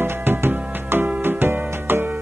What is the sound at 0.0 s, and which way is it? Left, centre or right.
Music, right.